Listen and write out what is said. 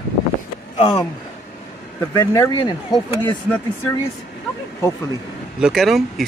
The veterinarian, and hopefully it's nothing serious. Hopefully. Look at him. He's